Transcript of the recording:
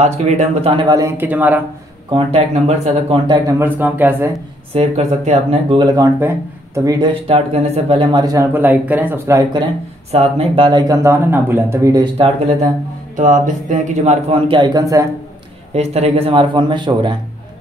आज के वीडियो में बताने वाले हैं कि जो हमारा कॉन्टैक्ट नंबर्स है तो कॉन्टैक्ट नंबर्स को हम कैसे सेव कर सकते हैं अपने गूगल अकाउंट पे। तो वीडियो स्टार्ट करने से पहले हमारे चैनल को लाइक करें, सब्सक्राइब करें, साथ में बेल आइकन दबाना ना भूलें। तो वीडियो स्टार्ट कर लेते हैं। तो आप देखते हैं कि जो हमारे फ़ोन के आइकन्स हैं इस तरीके से हमारे फ़ोन में शो हो रहे हैं।